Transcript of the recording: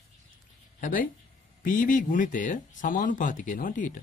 හැබැයි PV ගුණිතය සමානුපාතික වෙනවා T ට.